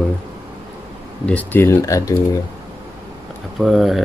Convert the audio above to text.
Dia still ada apa.